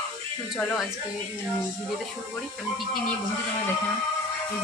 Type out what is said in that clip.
তো চলো আজকে ভিডিওটা শুরু করি। আমি কী কী নিয়ে বসেছি তোমরা দেখে নাও।